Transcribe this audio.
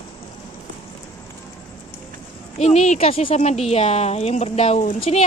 Ini kasih sama dia yang berdaun. Sini.